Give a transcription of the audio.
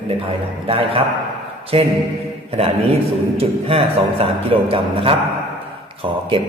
ในภายหลังได้ครับ เช่น ขณะนี้ 0.523 กิโลกรัมนะครับ ขอเก็บ